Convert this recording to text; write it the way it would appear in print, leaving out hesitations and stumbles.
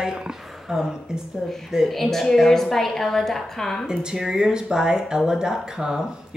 Interiorsbyella.com. Interiorsbyella.com.